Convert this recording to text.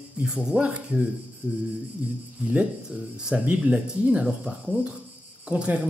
Il faut voir que il est sa Bible latine. Alors par contre, contrairement